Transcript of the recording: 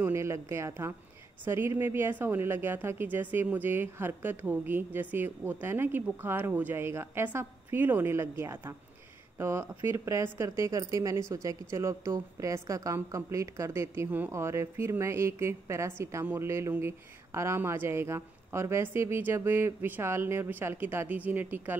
होने लग गया था। शरीर में भी ऐसा होने लग गया था कि जैसे मुझे हरकत होगी, जैसे होता है ना कि बुखार हो जाएगा, ऐसा फील होने लग गया था। तो फिर प्रेस करते करते मैंने सोचा कि चलो अब तो प्रेस का काम कंप्लीट कर देती हूँ और फिर मैं एक पैरासीटामोल ले लूँगी, आराम आ जाएगा। और वैसे भी जब विशाल ने और विशाल की दादी जी ने टीका